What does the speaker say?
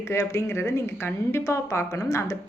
அப்படிங்கிறத நீங்கள் கண்டிப்பாக பார்க்கணும். அந்த